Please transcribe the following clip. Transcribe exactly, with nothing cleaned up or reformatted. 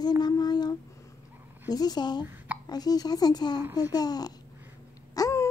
是猫猫哟。你是谁？我是小晨晨，对不对？嗯。